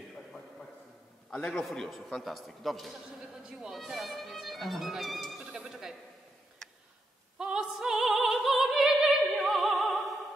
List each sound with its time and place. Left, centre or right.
1.3 s a man's voice: centre
3.4 s violin: centre
7.3 s opera: centre